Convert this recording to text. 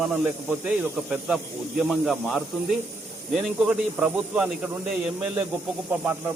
లేకపోతే ఇది ఒక పెద్ద ఉద్యమంగా మారుతుంది. నేను ఇంకొకటి, ఈ ప్రభుత్వాన్ని ఇక్కడ ఉండే ఎమ్మెల్యే గొప్ప గొప్ప మాట్లాడు.